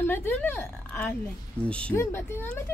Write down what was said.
መድን አለኝ። እሺ። ግን በጤና መድን።